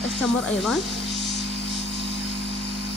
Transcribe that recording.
استمر أيضا.